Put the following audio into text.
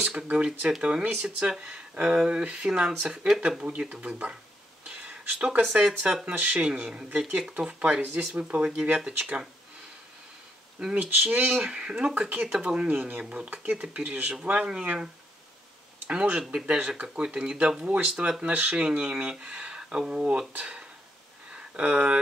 Как говорится, этого месяца в финансах это будет выбор. Что касается отношений, для тех, кто в паре, здесь выпала девяточка мечей. Ну, какие-то волнения будут, какие-то переживания, может быть, даже какое-то недовольство отношениями. Вот.